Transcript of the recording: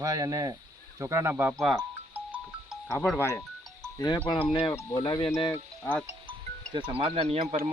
ભાઈ અને છોકરાના બાપા ખાબડભાઈ એ પણ અમને બોલાવી અને આ જે સમાજના નિયમ પ્રમાણે.